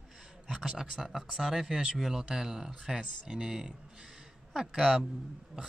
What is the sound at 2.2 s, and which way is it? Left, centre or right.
Speech, centre.